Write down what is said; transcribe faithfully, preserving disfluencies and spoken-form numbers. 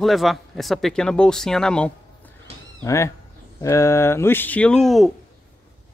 Levar essa pequena bolsinha na mão, né? É, no estilo.